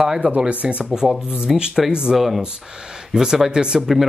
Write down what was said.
Sai da adolescência por volta dos 23 anos. E você vai ter seu primeiro